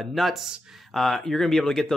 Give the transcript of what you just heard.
Nuts. You're going to be able to get those.